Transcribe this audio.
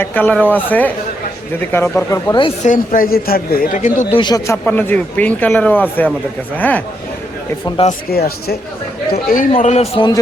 এক কালারও আছে, যদি কারো দরকার পড়ে সেম প্রাইজই থাকবে। এটা কিন্তু 256 জিবি, পিঙ্ক কালারও আছে আমাদের কাছে। হ্যাঁ, এই ফোনটা আজকে আসছে। তো এই মডেলের ফোন।